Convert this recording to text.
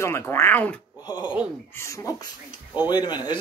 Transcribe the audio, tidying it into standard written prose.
On the ground. Whoa. Oh, smokes. Oh, wait a minute. Is